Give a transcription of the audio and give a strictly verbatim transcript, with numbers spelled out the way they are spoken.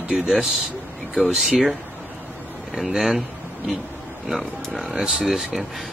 Do this, it goes here, and then you, no, no, let's do this again.